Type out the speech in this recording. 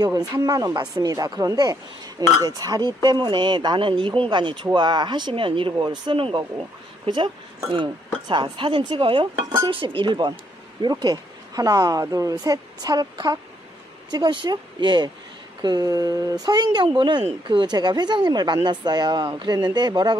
가격은 3만원 맞습니다. 그런데 이제 자리 때문에 나는 이 공간이 좋아 하시면 이러고 쓰는 거고, 그죠? 응. 자, 사진 찍어요. 71번. 요렇게 하나 둘 셋 찰칵 찍으시오. 예. 그 서인경 분은 그 제가 회장님을 만났어요. 그랬는데 뭐라고